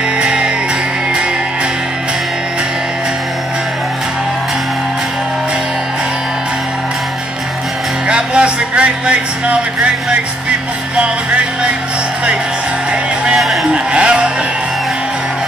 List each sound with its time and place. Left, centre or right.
0.2 s music: right
8.1 s music: right
11.0 s music: right
13.4 s a sound: centre
13.7 s sheep: right